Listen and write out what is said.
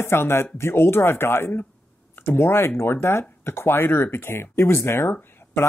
I found that the older I've gotten, the more I ignored that, the quieter it became. It was there, but